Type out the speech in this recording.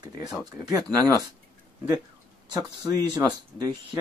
けて餌をつけて、ピュッと投げます。で、着水します。で、開